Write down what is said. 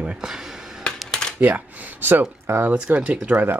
Anyway, yeah. So let's go ahead and take the drive out.